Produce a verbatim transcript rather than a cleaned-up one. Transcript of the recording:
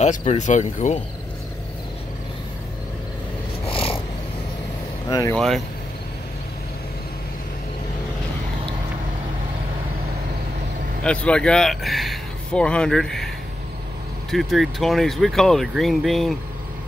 That's pretty fucking cool. Anyway, that's what I got. four hundred, two three twenties. We call it a green bean.